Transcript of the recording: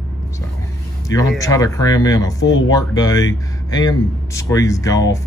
So you don't have to try to cram in a full work day and squeeze golf.